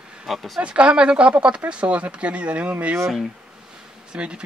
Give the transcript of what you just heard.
Ó, pessoal. Esse carro é mais um carro para quatro pessoas, né? Porque ali no meio é meio difícil.